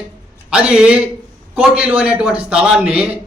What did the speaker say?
అది కోట్లు అనేటువంటి స్థలాన్ని.